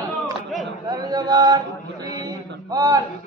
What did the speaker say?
Service over, 3 all.